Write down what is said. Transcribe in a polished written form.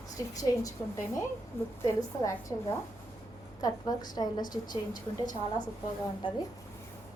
Stitch చేయించుకుంటేనే look తెలుస్తుంది. యాక్చువల్గా cut work స్టైల్లో స్టిచ్ చేయించుకుంటే చాలా సూపర్గా ఉంటుంది.